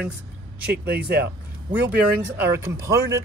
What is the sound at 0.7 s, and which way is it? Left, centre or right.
Speech, right.